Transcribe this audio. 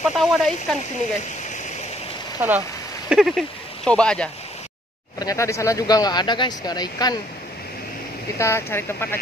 Siapa tahu ada ikan sini guys. Sana. Coba aja. Ternyata di sana juga nggak ada guys, nggak ada ikan. Kita cari tempat aja.